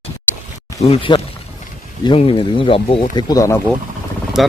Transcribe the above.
눈을 피하, 이 형님의 눈을 안 보고 대꾸도 안 하고.